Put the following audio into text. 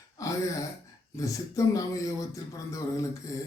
ஆக இந்த சித்தம் நாம யோகத்தில் பிறந்தவர்களுக்கு.